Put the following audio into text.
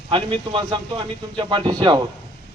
आणि मी तुम्हाला सांगतो, आम्ही तुमच्या पाठीशी आहोत.